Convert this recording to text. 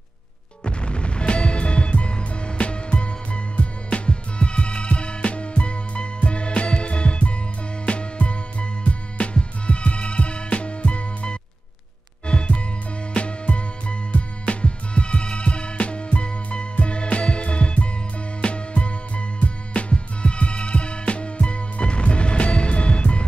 (no speech)